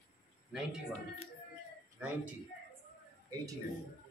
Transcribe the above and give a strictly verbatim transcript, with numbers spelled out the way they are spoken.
Ninety one, ninety, eighty nine.